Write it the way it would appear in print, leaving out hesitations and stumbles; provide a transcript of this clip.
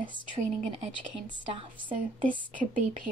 Training and educating staff. So this could be